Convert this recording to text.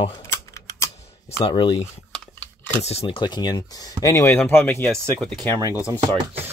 It's not really consistently clicking in. Anyways, I'm probably making you guys sick with the camera angles. I'm sorry.